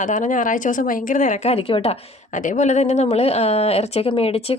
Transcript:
സാധാരണ ഞായറാഴ്ച ദിവസം ഭയങ്കര തിരക്കായിരിക്കും കേട്ടോ. അതേപോലെ തന്നെ നമ്മൾ ഇറച്ചിയൊക്കെ മേടിച്ച്.